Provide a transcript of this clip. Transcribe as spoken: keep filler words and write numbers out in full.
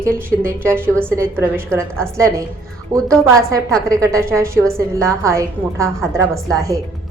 देखील शिंदेच्या शिवसेनेत प्रवेश करत असल्याने उद्धव बाळासाहेब ठाकरे गटाच्या शिवसेनेला हा एक मोठा हादरा बसला आहे.